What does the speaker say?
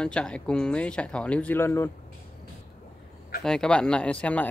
Trại cùng với trại thỏ New Zealand luôn. Đây các bạn lại xem lại.